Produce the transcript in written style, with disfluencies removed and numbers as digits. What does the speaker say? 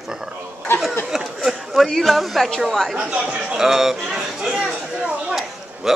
For her. What do you love about your wife? Well,